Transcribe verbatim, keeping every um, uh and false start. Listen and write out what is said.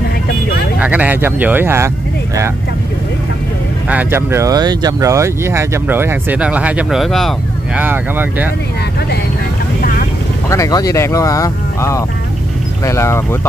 Hai trăm rưỡi. À cái này hai trăm rưỡi hả? Cái này dạ. Trăm rưỡi, trăm rưỡi. À trăm rưỡi, trăm rưỡi với hai trăm rưỡi, hàng xịn là hai trăm rưỡi phải không? Dạ, cảm ơn chị. Cái này là có đèn là trăm tám. Ồ, cái này có dây đèn luôn hả? Ồ. Đây là buổi tối.